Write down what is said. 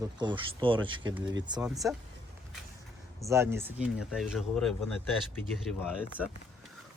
Додатково шторочки від сонця. Задні сидіння, так як вже говорив, вони теж підігріваються.